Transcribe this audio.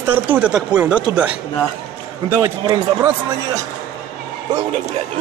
Стартует, я так понял, да, туда? Да. Ну давайте попробуем забраться на нее. Ой, блядь.